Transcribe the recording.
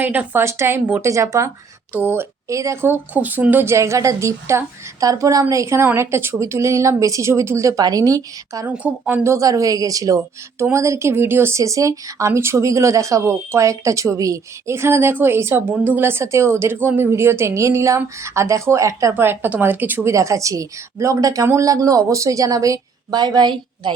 এটা first time বোটে চাপা। তো এই দেখো খুব সুন্দর জায়গাটা, দ্বীপটা। তারপরে আমরা এখানে অনেকটা ছবি তুলে নিলাম, বেশি ছবি তুলতে পারিনি কারণ খুব অন্ধকার হয়ে গেছিলো। তোমাদেরকে ভিডিও শেষে আমি ছবিগুলো দেখাবো, কয়েকটা ছবি। এখানে দেখো এইসব বন্ধুগুলোর সাথে ওদেরকেও আমি ভিডিওতে নিয়ে নিলাম। আর দেখো একটার পর একটা তোমাদেরকে ছবি দেখাচ্ছি। ব্লগটা কেমন লাগলো অবশ্যই জানাবে। Bye bye.